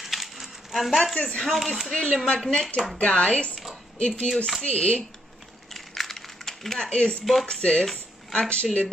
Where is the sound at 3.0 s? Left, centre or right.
Left.